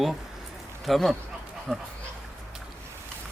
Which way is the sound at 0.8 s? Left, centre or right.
Centre.